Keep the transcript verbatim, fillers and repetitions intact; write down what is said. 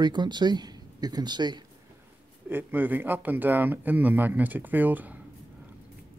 Frequency, you can see it moving up and down in the magnetic field.